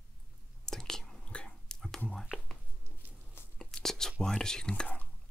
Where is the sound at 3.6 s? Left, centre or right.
Centre.